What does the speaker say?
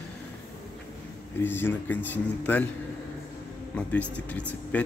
Резина Continental на 235.